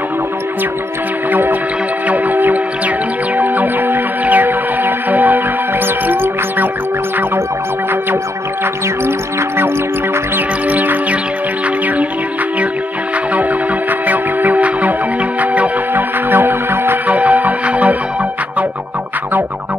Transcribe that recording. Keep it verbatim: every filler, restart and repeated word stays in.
(no speech)